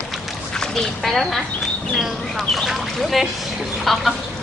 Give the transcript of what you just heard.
ดีดไปแล้วนะ หนึ่งสองสาม หนึ่งสอง